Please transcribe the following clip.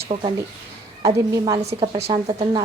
మర్చిపోకండి. అది మీ మానసిక ప్రశాంతతను.